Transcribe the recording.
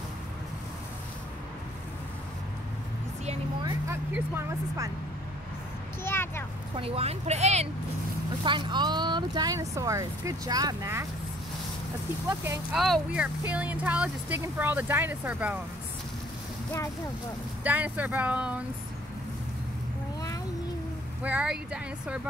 You see any more? Oh, here's one. What's this one? 21. Put it in. We're finding all the dinosaurs. Good job, Max. Let's keep looking. Oh, we are paleontologists digging for all the dinosaur bones. Dinosaur bones. Dinosaur bones. Where are you? Where are you, dinosaur bones?